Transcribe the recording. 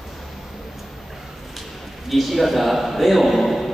西方レオン。